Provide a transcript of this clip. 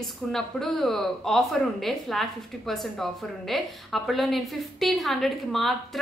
తీసుకున్నప్పుడు ఆఫర్ ఉండే, flat 50% offer ఉండే. అప్పట్లో నేను 1500కి మాత్రమే.